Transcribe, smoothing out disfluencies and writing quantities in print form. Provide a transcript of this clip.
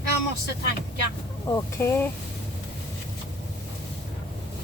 Jag måste tanka. โอเค.